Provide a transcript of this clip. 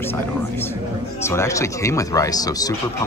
Side of rice. So it actually came with rice, so super pumped.